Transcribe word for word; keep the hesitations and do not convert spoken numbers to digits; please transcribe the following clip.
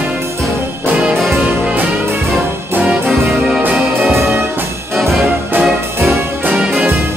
(no speech)